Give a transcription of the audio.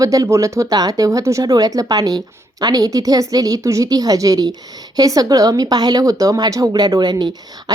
बद्दल बोलत होता तेव्हा तुझ्या डोळ्यातलं पाणी आणि तिथे असलेली तुझी ती हजेरी, हे सगळं मी पाहिलं होतं माझ्या उघड्या डोळ्यांनी.